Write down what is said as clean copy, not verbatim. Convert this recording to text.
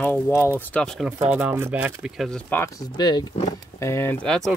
Whole wall of stuff's going to fall down in the back because this box is big, and that's